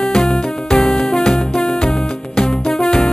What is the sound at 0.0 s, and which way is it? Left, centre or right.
Music, centre.